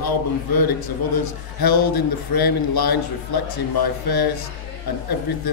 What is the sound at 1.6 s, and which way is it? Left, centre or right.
A man's voice, left.